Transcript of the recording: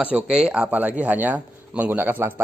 Masih oke, apalagi hanya menggunakan selang.